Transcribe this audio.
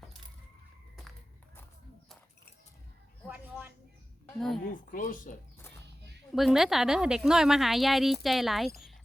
Move closer. เบิ่งเด้อจ้าเด้อเด็กน้อยมาหายายดีใจหลาย